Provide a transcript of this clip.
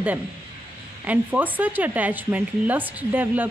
them. And for such attachment, lust develops.